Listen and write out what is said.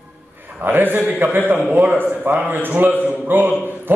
A rezervni kapetan Bora Stefanović ulazi u brod.